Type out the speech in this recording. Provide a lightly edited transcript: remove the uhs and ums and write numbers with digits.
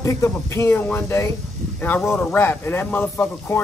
Picked up a pen one day and I wrote a rap, and that motherfucker.